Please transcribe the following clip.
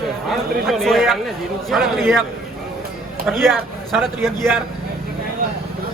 801, 37 1, 11, 37 11.